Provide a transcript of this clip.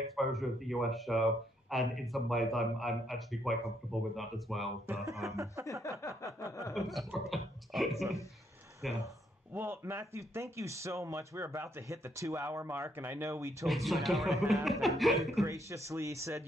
Exposure of the US show, and in some ways, I'm actually quite comfortable with that as well. But Awesome. Yeah. Well, Matthew, thank you so much. We're about to hit the 2-hour mark, and I know we told you an hour and a half, and you graciously said